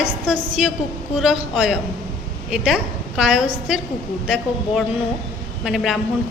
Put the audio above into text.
কায়স্থস্য কুক্কুরঃ অয়ম, এটা কায়স্থের কুকুর। দেখো বর্ণ মানে ব্রাহ্মণ।